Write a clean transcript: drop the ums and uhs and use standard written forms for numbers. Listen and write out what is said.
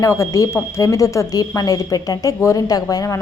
ఒక దీపం ప్రమిదతో దీపం అనేది పెట్టంటే గోరింటాకు పైన మన.